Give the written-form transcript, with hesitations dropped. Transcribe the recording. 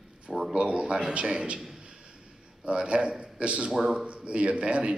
For global climate change. This is where the advantage.